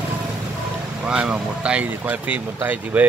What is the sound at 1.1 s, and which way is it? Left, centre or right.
Speech, centre.